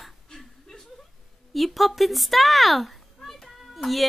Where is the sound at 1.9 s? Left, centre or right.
Centre.